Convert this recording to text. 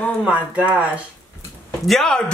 Oh my gosh. Y'all.